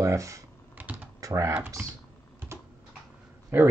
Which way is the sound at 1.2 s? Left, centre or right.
Right.